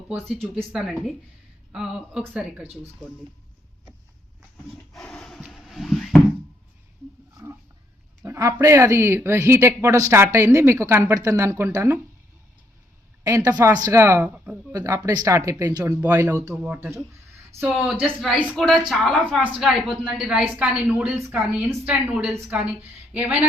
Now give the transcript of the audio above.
పోసి చూపిస్తానండి. ఒకసారి ఇక్కడ చూసుకోండి. అప్పుడే అది హీట్ ఎక్కిపోవడం స్టార్ట్ అయింది, మీకు కనపడుతుంది అనుకుంటాను. ఎంత ఫాస్ట్గా అప్పుడే స్టార్ట్ అయిపోయింది చూడండి, బాయిల్ అవుతూ water. So just rice కూడా చాలా ఫాస్ట్గా అయిపోతుందండి. రైస్ కానీ నూడిల్స్ కానీ ఇన్స్టెంట్ నూడిల్స్ కానీ ఏవైనా.